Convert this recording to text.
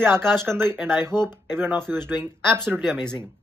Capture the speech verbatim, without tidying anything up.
Akash Kandoi and I hope everyone of you is doing absolutely amazing.